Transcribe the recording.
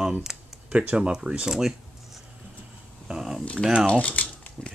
Picked him up recently. Now we